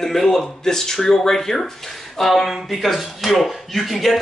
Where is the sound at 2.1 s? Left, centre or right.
Centre.